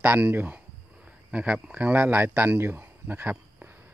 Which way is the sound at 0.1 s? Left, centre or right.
Right.